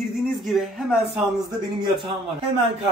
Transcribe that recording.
Girdiğiniz gibi hemen sağınızda benim yatağım var. Hemen